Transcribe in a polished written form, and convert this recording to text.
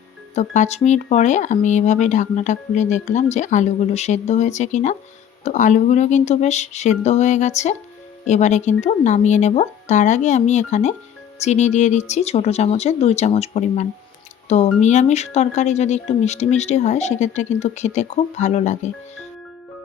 তো 5 মিনিট পরে আমি এভাবে ঢাকনাটা খুলে দেখলাম যে আলুগুলো সেদ্ধ হয়েছে কিনা। তো আলুগুলো কিন্তু বেশ সেদ্ধ হয়ে গেছে। এবারে কিন্তু নামিয়ে নেব। তার আগে আমি এখানে চিনি দিয়ে দিচ্ছি ছোটো চামচের 2 চামচ পরিমাণ। তো নিরামিষ তরকারি যদি একটু মিষ্টি মিষ্টি হয় সেক্ষেত্রে কিন্তু খেতে খুব ভালো লাগে।